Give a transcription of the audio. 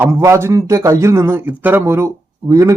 അംവാജിന്റെ കയ്യിൽ നിന്ന് ഇത്തരം ഒരു വീണ്.